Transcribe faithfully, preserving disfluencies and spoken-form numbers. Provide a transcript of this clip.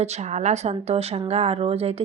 చాలా సంతోషంగా ఆ రోజైతే.